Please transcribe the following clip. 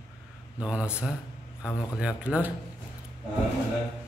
Xudo xohlasa qabul qilyaptilar. Mana.